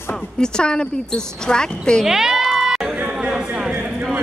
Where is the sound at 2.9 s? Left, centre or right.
Centre.